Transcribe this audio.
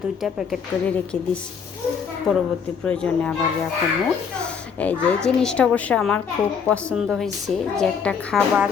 দুইটা প্যাকেট করে রেখে দিছি, পরবর্তী প্রয়োজনে আবার করবো। এই যে এই জিনিসটা অবশ্য আমার খুব পছন্দ হয়েছে যে একটা খাবার।